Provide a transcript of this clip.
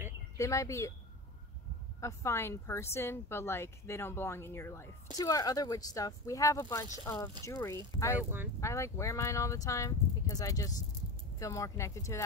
They might be a fine person, but like they don't belong in your life. To our other witch stuff, we have a bunch of jewelry. I like wear mine all the time because I just feel more connected to that.